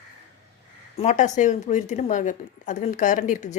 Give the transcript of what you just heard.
Motor save போயிருத்தின்னு அதுக்குன்னு கரண்டி இருக்குது.